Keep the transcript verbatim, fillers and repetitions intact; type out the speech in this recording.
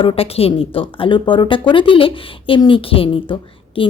পরোটা খেয়ে নিত, আলুর পরোটা করে দিলে এমনি খেয়ে নিত। কিন্তু।